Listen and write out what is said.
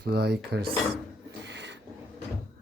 Daha yıkarız.